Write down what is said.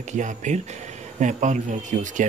या फिर Pearl work use किया।